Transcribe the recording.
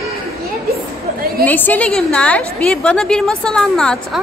Diye biz böyle Neşeli günler. Bana bir masal anlat.